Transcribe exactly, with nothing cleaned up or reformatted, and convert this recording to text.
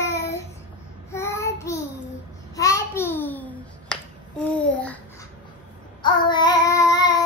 Happy, happy. Uh. Oh.